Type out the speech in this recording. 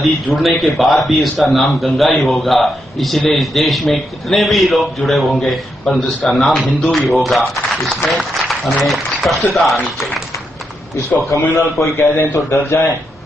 नदी जुड़ने के बाद भी इसका नाम गंगा ही होगा। इसीलिए इस देश में कितने भी लोग जुड़े होंगे, परंतु इसका नाम हिंदू ही होगा। इसमें हमें स्पष्टता आनी चाहिए। इसको कम्युनल कोई कह दें तो डर जाएं।